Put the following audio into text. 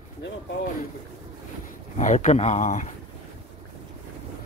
Nema power. Ai kana.